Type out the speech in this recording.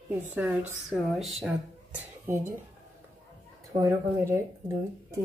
4, 6, 7, এই যে 6 রকমের 1, 2, 3।